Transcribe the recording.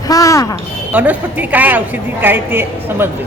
हा हा वनस्पती काय, औषधी काय ते समजले.